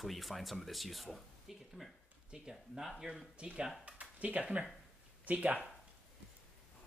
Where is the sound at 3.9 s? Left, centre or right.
Right.